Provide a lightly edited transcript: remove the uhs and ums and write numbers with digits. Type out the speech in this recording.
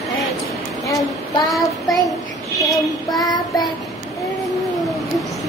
Papa.